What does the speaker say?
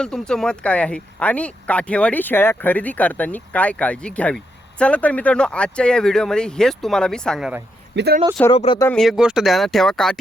तुमचं मत काय आहे आणि काठेवाडी शेळ्या खरेदी करताना काय काळजी घ्यावी? चला तर मित्रांनो, आजच्या या व्हिडिओमध्ये हेच तुम्हाला मी सांगणार आहे. मित्रांनो, सर्वप्रथम एक गोष्ट ध्यानात ठेवा.